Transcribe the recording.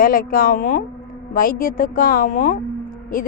வேலைக்கும் ஆகும், வைத்தியத்துக்கும் ஆகும். இது.